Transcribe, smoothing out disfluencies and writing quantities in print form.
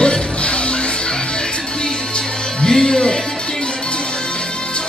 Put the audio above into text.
Yeah.